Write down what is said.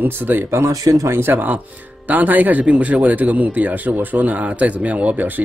词的也帮他宣传一下吧啊。当然，他一开始并不是为了这个目的啊，是我说呢啊，再怎么样我要表示。